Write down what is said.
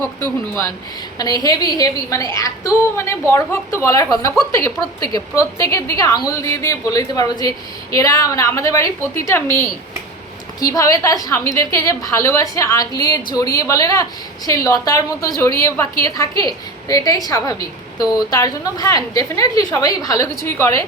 ভক্ত হনুমান, মানে heavy heavy, মানে এত মানে বরভক্ত বলার কথা না। প্রত্যেকের দিকে আঙুল দিয়ে দিয়ে বলে দিতে পারবো যে এরা মানে আমাদের বাড়ির প্রতিটা মেয়ে কিভাবে তার স্বামীদেরকে যে ভালোবাসে, আগলিয়ে জড়িয়ে বলে না, সেই লতার মতো জড়িয়ে পাকিয়ে থাকে, তো এটাই স্বাভাবিক। তো তার জন্য হ্যাঁ ডেফিনেটলি সবাই ভালো কিছুই করে।